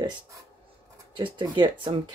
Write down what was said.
This, just to get some